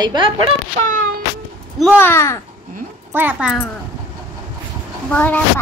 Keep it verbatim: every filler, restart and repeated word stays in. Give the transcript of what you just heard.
ଖାଇବା ବଡ଼ା ପାଉ। ବଡ଼ା ପାଉ। ବଡ଼ା।